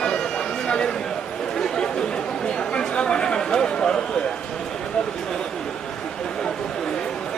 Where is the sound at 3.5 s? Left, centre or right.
Left.